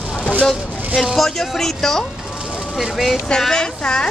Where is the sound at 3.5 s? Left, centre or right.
Centre.